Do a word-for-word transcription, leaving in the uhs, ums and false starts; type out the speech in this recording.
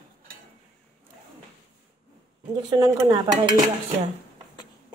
Injeksyonan ko na para iyak siya.